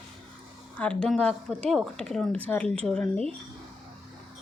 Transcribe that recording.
అర్థం కాకపోతే ఒకటికి రెండు సార్లు చూడండి.